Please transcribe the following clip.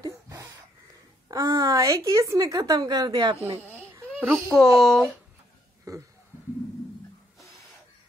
हाँ, एक ही इसमें खत्म कर दिया आपने। रुको।